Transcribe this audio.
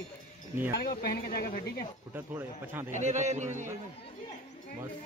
नहीं पहन के जाएगा फिर, ठीक है। खुटा थोड़े पछा दे पूरा बस।